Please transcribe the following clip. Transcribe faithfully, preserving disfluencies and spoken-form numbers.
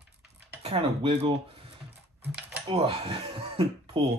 Kind of wiggle, ugh, pull.